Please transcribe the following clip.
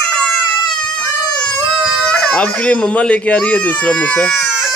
आपके लिए मम्मा लेके आ रही है दूसरा मूसा।